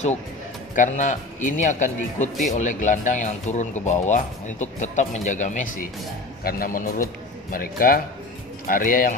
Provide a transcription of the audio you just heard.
Karena ini akan diikuti oleh gelandang yang turun ke bawah untuk tetap menjaga Messi. Karena menurut mereka area yang